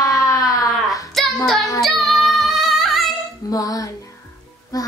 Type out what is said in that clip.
Dun dun dun! Mala.